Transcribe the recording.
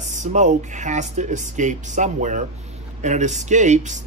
Smoke has to escape somewhere, and it escapes.